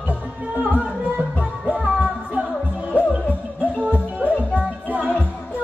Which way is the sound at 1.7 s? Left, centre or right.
Right.